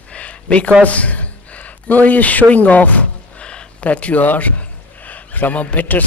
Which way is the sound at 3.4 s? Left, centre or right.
Left.